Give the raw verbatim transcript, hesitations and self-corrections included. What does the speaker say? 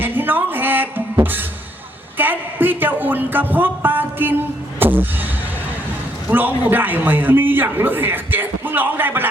ที่น้องแหก แก๊สพี่จะอุ่นกระเพาะปลากิน กูร้องกูได้ไหมอะ มีอย่างแล้วแหกแก มึงร้องได้ปะล่ะ?